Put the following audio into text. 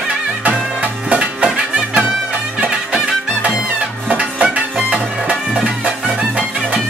(no speech)